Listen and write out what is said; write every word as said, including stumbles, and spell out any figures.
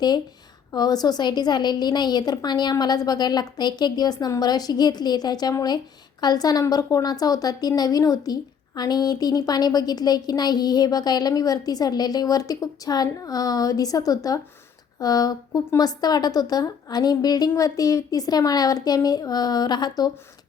ते सोसायटी झालेली नाही आहे, तर पाणी आम्हालाच बघायला लागतं. एक एक दिवस नंबर अशी घेतली आहे, त्याच्यामुळे कालचा नंबर कोणाचा होता, ती नवीन होती आणि तिने पाणी बघितलं आहे की नाही हे बघायला मी वरती चढलेले. वरती खूप छान दिसत होतं, खूप मस्त वाटत होतं. आणि बिल्डिंगवरती तिसऱ्या माळ्यावरती आम्ही राहतो.